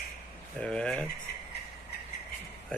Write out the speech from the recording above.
Evet.